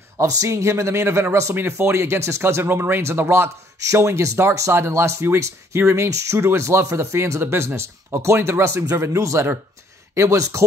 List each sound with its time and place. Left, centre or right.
0.2 s speech: right
3.9 s speech: right